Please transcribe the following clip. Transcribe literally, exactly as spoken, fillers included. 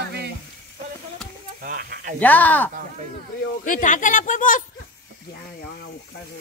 Ya. Quítatela pues vos. Ya, ya van a buscar.